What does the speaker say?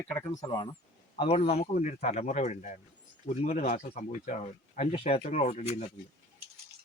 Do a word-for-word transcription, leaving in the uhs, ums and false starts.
കിടക്കുന്ന സ്ഥലമാണ്. അതുകൊണ്ട് നമുക്ക് മുന്നേ ഒരു തലമുറ ഇവിടെ ഉണ്ടായിരുന്നു. ഉന്മൂലനാശം സംഭവിച്ച അഞ്ച് ക്ഷേത്രങ്ങൾ ഓൾറെഡി ഇതിനകത്തുണ്ട്.